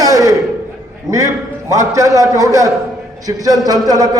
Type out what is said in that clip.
आहे. मी मागच्याच आठवड्यात शिक्षण संचालक.